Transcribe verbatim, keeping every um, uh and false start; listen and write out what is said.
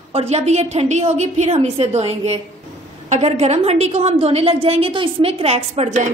और जब ये ठंडी होगी फिर हम इसे धोएंगे। अगर गर्म हंडी को हम धोने लग जाएंगे तो इसमें क्रैक्स पड़ जाएंगे।